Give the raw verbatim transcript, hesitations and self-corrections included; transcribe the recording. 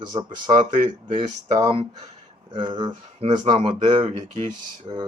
Записати десь там, е, не знамо де, в якійсь. е,